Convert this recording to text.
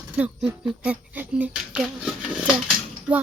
No,